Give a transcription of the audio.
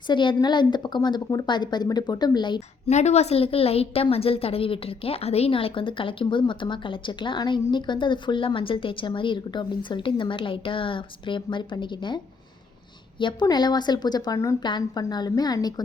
சரி, அதனால இந்த பக்கமும் அந்த பக்கம் மட்டும் பாதி பாதி மட்டும் போட்டு லைட் நடுவாசலுக்கு லைட்டாக மஞ்சள் தடவி விட்டுருக்கேன். அதையும் நாளைக்கு வந்து கலைக்கும் போது மொத்தமாக கலைச்சிக்கலாம். ஆனால் இன்றைக்கி வந்து அது ஃபுல்லாக மஞ்சள் தேய்ச்ச மாதிரி இருக்கட்டும் அப்படின்னு சொல்லிட்டு இந்த மாதிரி லைட்டாக ஸ்ப்ரே மாதிரி பண்ணிக்கிட்டேன். எப்போ நிலவாசல் பூஜை பண்ணணும்னு பிளான் பண்ணாலுமே அன்றைக்கி.